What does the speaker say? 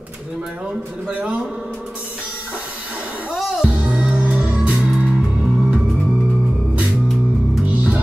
Is anybody home? Is anybody home? Oh!